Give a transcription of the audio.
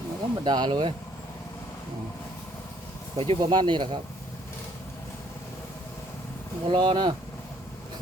ธรรมดาเลย ก็อยู่ประมาณนี้แหละครับ บ่รอนะ